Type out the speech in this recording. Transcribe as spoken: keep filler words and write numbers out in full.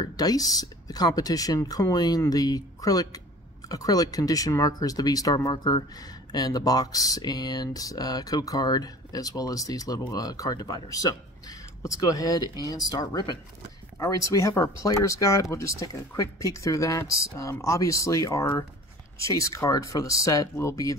Dice, the competition coin, the acrylic, acrylic condition markers, the V-Star marker, and the box and uh, code card, as well as these little uh, card dividers. So let's go ahead and start ripping. All right, so we have our player's guide. We'll just take a quick peek through that. Um, obviously, our chase card for the set will be